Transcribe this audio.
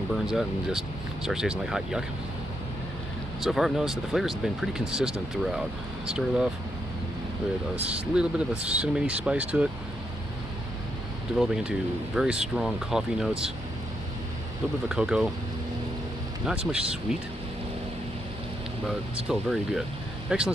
Burns out and just starts tasting like hot yuck. So far I've noticed that the flavors have been pretty consistent throughout. Started off with a little bit of a cinnamony spice to it, developing into very strong coffee notes, a little bit of a cocoa, not so much sweet, but still very good. Excellent.